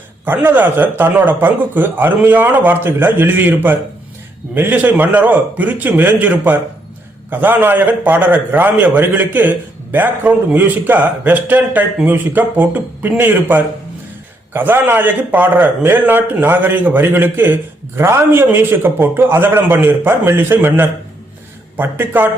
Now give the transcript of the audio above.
கண்ணதாசன் தன்னோட பங்குக்கு அருமையான வார்த்தைகளை எழுதியிருப்பார். மெல்லிசை மன்னரோ பிரிச்சு மேய்ஞ்சிருப்பார். கதாநாயகன் பாடுற கிராமிய வரிகளுக்கு பேக்ரவுண்ட் மியூசிக்கா வெஸ்டர்ன் டைப் மியூசிக்கா போட்டு பின்னி இருப்பார். கதாநாயகி பாடுற மேல்நாட்டு நாகரிக வரிகளுக்கு கிராமிய மியூசிக்கை போட்டு அதகலம் பண்ணியிருப்பார் மெல்லிசை மன்னர். பட்டிக்காட்டு.